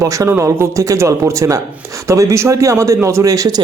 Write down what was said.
বসানো নলকূপ থেকে জল পড়ছে না। তবে বিষয়টি আমাদের নজরে এসেছে।